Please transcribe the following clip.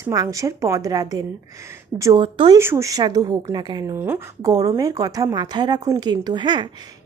মাংসের পদ রাঁধেন। যতই সুস্বাদু হোক না কেন, গরমের কথা মাথায় রাখুন কিন্তু, হ্যাঁ।